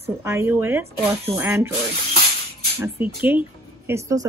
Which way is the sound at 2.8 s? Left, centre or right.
Centre.